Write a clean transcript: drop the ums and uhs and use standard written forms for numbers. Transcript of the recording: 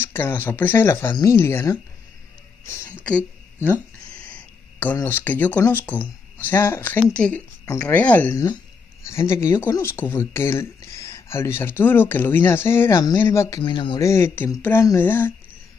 Con la sorpresa de la familia, ¿no? Que, ¿no? Con los que yo conozco, o sea, gente real, ¿no? Gente que yo conozco, porque a Luis Arturo, que lo vine a hacer, a Melba, que me enamoré de temprana edad.